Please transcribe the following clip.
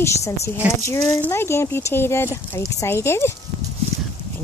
Since you had your leg amputated. Are you excited?